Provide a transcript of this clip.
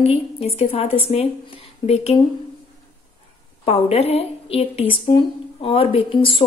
इसके साथ इसमें बेकिंग पाउडर है 1 टीस्पून और बेकिंग।